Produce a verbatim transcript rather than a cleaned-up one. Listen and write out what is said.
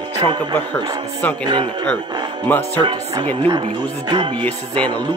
The trunk of a hearse and sunken in the earth. Must hurt to see a newbie who's as dubious as Anna.